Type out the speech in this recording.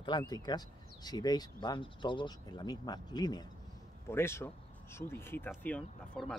Atlánticas, si veis, van todos en la misma línea. Por eso, su digitación, la forma